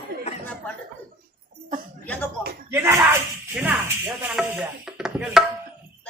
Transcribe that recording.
என்ன பண்றது? எங்க போகணும்? என்னடா என்ன ஏன் நடக்குது? கேளு.